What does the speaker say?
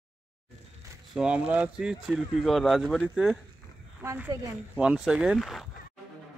So আমরা আছি চিল্কিগড় রাজবাড়িতে। One second. One second.